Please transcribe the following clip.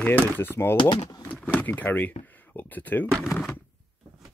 Here is the smaller one, which can carry up to two.